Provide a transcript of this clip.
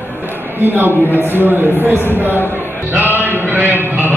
Inaugurazione del festival.